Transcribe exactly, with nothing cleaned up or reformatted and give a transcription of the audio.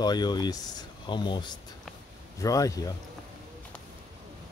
Soil is almost dry here.